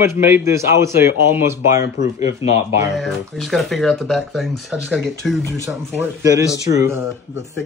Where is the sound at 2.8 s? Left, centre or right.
Centre.